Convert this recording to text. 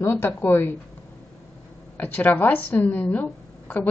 Но такой очаровательный, ну, как бы.